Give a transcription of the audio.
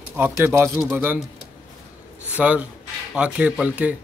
आपके बाजू, बदन, सर, आंखें, पलकें।